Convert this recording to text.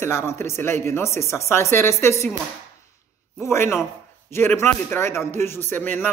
C'est la rentrée, c'est là, il vient. Non, c'est ça. Ça, c'est resté sur moi. Vous voyez, non? Je reprends le travail dans 2 jours. C'est maintenant.